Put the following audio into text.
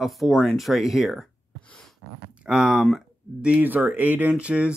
a 4-inch right here. These are 8 inches.